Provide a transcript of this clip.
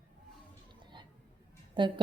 तर.